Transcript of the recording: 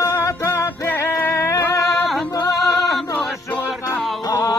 Ta.